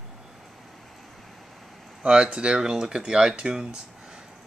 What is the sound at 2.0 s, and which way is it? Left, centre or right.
Speech, right.